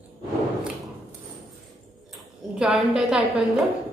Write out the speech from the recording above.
Joint అయితే అయిపోయింది.